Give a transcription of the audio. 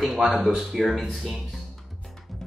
One of those pyramid schemes?